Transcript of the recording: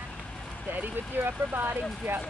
Steady with your upper body. Use your outside.